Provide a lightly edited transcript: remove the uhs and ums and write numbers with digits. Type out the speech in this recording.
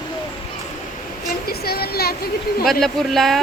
27ला आता किती झाले? बदलापूरला.